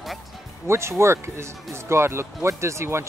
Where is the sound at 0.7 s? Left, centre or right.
Right.